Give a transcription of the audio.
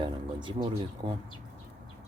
하는 건지 모르겠고.